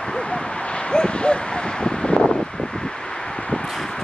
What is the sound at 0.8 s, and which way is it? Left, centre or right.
Dog, left.